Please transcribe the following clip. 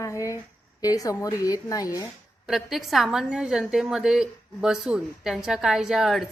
आहे हे समोर येत नाही आहे. प्रत्येक सामान्य जनतेमध्ये बसून त्यांच्या काय ज्या.